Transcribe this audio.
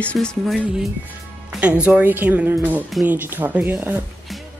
Christmas morning. And Zori came in the room and woke me and Jataria up.